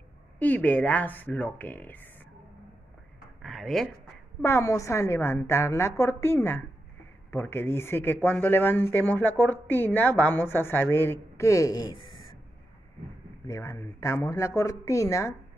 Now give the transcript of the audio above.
y verás lo que es. A ver, vamos a levantar la cortina, porque dice que cuando levantemos la cortina vamos a saber qué es. Levantamos la cortina.